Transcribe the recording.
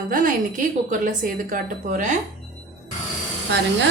தான் நான் இன்றைக்கி குக்கரில் செய்து காட்ட போகிறேன். பாருங்கள்,